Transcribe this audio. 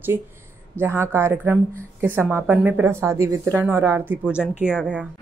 जहां कार्यक्रम के समापन में प्रसादी वितरण और आरती पूजन किया गया।